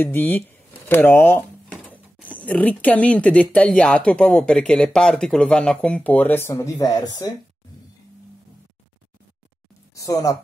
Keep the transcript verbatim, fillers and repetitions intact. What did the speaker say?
D, però riccamente dettagliato proprio perché le parti che lo vanno a comporre sono diverse. Sono.